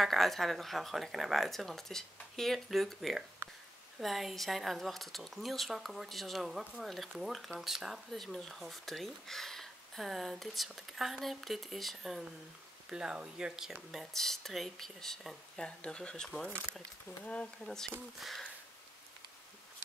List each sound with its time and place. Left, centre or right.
0.0 s speech: centre
12.9 s speech: centre
14.1 s speech: centre; by 17.5 s left
17.6 s speech: centre